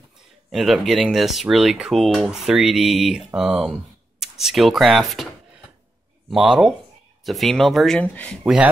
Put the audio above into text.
Ended up getting this really cool 3D Skillcraft model. It's a female version. We have